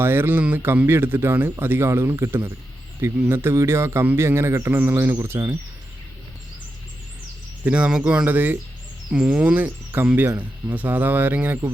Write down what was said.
വയറിൽ നിന്ന് കമ്പി എടുത്തിട്ടാണ് അധികം ആളുകളും കെട്ടുന്നത്. ഇപ്പം ഇന്നത്തെ വീഡിയോ ആ കമ്പി എങ്ങനെ കെട്ടണം എന്നുള്ളതിനെ കുറിച്ചാണ്. പിന്നെ നമുക്ക് വേണ്ടത് 3 കമ്പിയാണ്. നമ്മൾ സാധാ വയറിങ്ങിനൊക്കെ.